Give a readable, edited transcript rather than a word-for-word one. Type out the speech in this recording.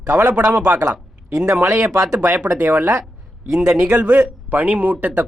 கவலைப்படாமல் பார்க்கலாம். இந்த மலையை பார்த்து பயப்பட தேவையில்ல. இந்த நிகழ்வு பனிமூட்டத்தை